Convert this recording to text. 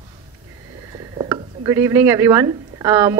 Good evening, everyone.